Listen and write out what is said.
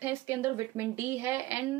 है, इसके अंदर विटामिन डी है एंड।